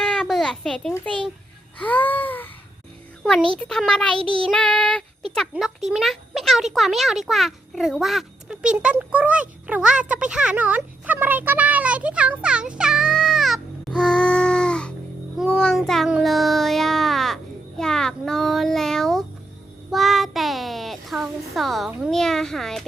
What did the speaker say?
น่าเบื่อเสียจริงๆเฮ้อ วันนี้จะทำอะไรดีนะ ไปจับนกดีไหมนะ ไม่เอาดีกว่าไม่เอาดีกว่า หรือว่าจะไปปีนต้นกล้วย หรือว่าจะไปหาหนอนทำอะไรก็ได้เลยที่ทองสองชอบเฮ้ย ง่วงจังเลยอ่ะ อยากนอนแล้ว ว่าแต่ทองสองเนี่ยหายไป